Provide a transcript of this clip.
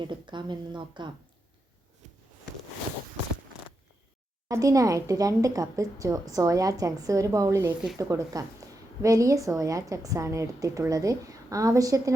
എടുക്കാമെന്ന് നോക്കാം. അതിനായിട്ട് 2 cup soya chunks ഒരു ബൗളിലേക്ക് ഇട്ട് കൊടുക്കാം. വലിയ സോയാ ചങ്ക്സാണ് എടുത്തിട്ടുള്ളത്. ആവശ്യത്തിന്.